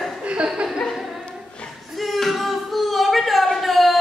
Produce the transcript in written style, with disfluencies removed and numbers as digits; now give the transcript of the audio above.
Super Florida.